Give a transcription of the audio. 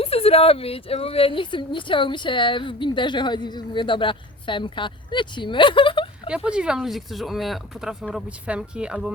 Chcę zrobić. Ja mówię, nie chciało mi się w binderze chodzić, więc mówię, dobra, femka, lecimy. Ja podziwiam ludzi, którzy potrafią robić femki albo